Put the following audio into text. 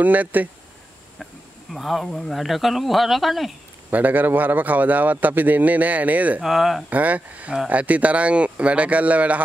දුන්නේ නැත්තේ? මහා වැඩ කරපු හරකනේ. වැඩ කරපු හරක කවදාවත් අපි දෙන්නේ නෑ නේද? ඈ ඇති තරම් වැඩ කළා වැඩ.